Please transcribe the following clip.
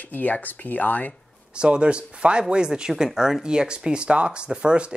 EXPI. So there's 5 ways that you can earn EXP stocks. The first